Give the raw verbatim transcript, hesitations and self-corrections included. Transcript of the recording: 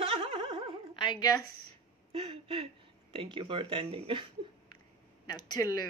I guess. Thank you for attending. Now, toodaloo.